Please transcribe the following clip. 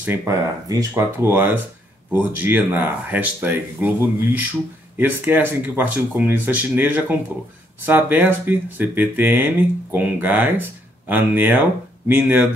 Sem parar 24 horas por dia na hashtag Globo Lixo, esquecem que o Partido Comunista Chinês já comprou Sabesp, CPTM, Comgás, Anel,